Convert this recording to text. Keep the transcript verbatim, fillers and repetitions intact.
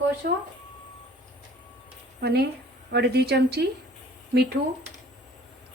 છો અને અડધી ચમચી મીઠું.